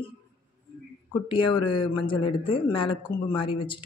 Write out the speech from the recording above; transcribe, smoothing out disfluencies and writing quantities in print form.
குட்டியாக ஒரு மஞ்சள் எடுத்து மேலே கூம்பு மாதிரி வச்சுட்டு.